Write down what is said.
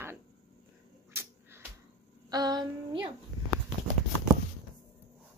Yeah.